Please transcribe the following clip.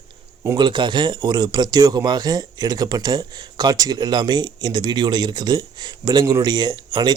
உங்களுக்காக ஒரு பிரத்யேகமாக எடுக்கப்பட்ட காட்சிகள் எல்லாமே இந்த வீடியோவில் இருக்குது. விலங்குனுடைய அனைத்து.